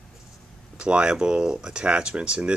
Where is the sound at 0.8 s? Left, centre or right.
Centre.